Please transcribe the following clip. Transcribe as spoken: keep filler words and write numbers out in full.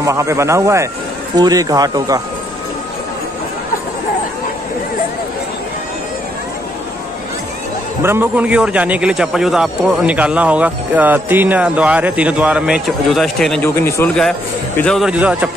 वहाँ पे बना हुआ है पूरे घाटों का। ब्रह्मकुंड की ओर जाने के लिए चप्पल जूता आपको निकालना होगा। तीन द्वार है, तीनों द्वार में जूता स्टैंड है जो कि निःशुल्क है। इधर उधर जूता चप्पल।